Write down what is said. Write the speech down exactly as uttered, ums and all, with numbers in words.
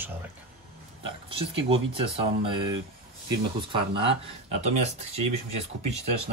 Szarek. Tak, wszystkie głowice są firmy Husqvarna, natomiast chcielibyśmy się skupić też na